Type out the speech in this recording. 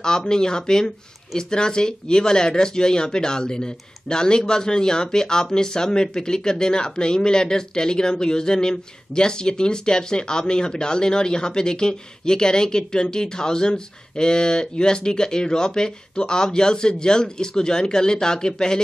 आपने यहाँ पे इस तरह से ये वाला एड्रेस जो है यहाँ पे डाल देना है। डालने के बाद फ्रेंड्स यहाँ पे आपने सबमिट पे क्लिक कर देना, अपना ईमेल एड्रेस, टेलीग्राम का user name, just ये 3 स्टेप्स हैं आपने यहाँ पे डाल देना। और यहाँ पे देखें ये कह रहे हैं कि 20,000 USD का एयर ड्रॉप है, तो आप जल्द से जल्द इसको ज्वाइन कर लें ताकि पहले।